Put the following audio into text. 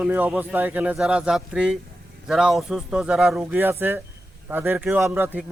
অবস্থা, এখানে যারা যাত্রী, যারা অসুস্থ, যারা রোগী আছে, তাদেরকেও আমরা ঠিক।